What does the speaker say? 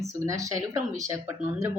Suguna Shailu from Visakhapatnam. అందరూ.